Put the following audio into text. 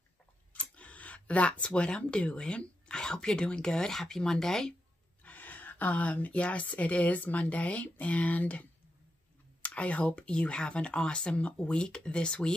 That's what I'm doing. I hope you're doing good. Happy Monday. Yes, it is Monday, and I hope you have an awesome week this week.